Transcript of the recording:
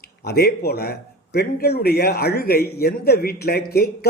அதே போல பெண்களுடைய அழுகை எந்த வீட்டில் கேட்க